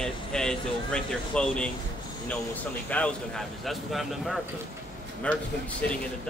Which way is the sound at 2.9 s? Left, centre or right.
Centre.